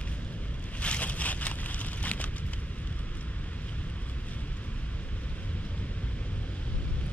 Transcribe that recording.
(no speech)